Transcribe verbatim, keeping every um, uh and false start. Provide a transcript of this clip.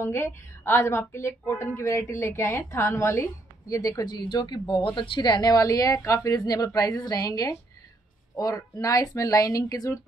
होंगे। आज हम आपके लिए कॉटन की वैरायटी लेके आए हैं, थान वाली। ये देखो जी, जो कि बहुत अच्छी रहने वाली है, काफ़ी रिजनेबल प्राइसेस रहेंगे और ना इसमें लाइनिंग की जरूरत।